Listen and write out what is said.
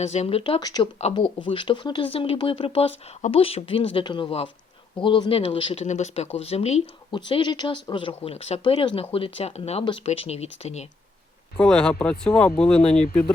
На землю так, щоб або виштовхнути з землі боєприпас, або щоб він здетонував. Головне – не лишити небезпеку в землі, у цей же час розрахунок саперів знаходиться на безпечній відстані. Колега працював, були на ній.